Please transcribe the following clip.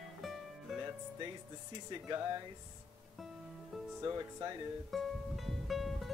Let's taste the sisig, guys! So excited!